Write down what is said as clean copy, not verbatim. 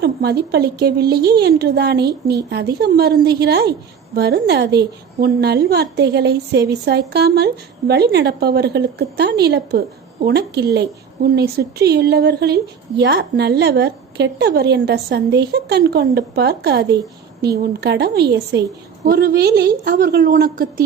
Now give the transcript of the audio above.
மதிப்பளிக்கவில்லையே என்றுதானே நீ அதிகம் வருந்துகிறாய். வருந்தாதே. உன் நல்வார்த்தைகளை செவிசாய்க்காமல் வழி நடப்பவர்களுக்குத்தான் இழப்பு, உனக்கில்லை. உன்னை சுற்றியுள்ளவர்களில் யார் நல்லவர் கெட்டவர் என்ற சந்தேக கண் கொண்டு பார்க்காதே. நீ உன் கடமையை செய். ஒருவேளை அவர்கள் உனக்கு